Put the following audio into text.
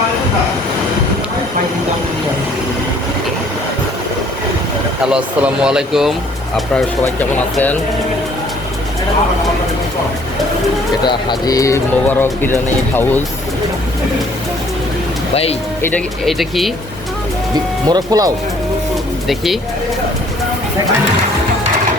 Hello, আসসালামু আলাইকুম। আপনারা সবাই কেমন আছেন? এটা হাজি মোবারক বিরিয়ানি হাউস। ভাই, এটা কি মোরগ পোলাও? দেখি।